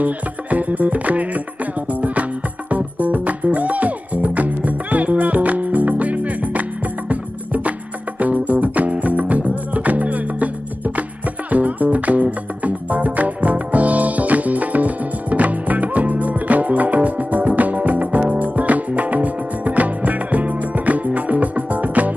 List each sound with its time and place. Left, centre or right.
0.0 s music: right
11.5 s music: right